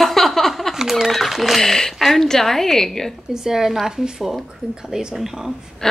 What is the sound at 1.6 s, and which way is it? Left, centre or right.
A woman's voice, centre.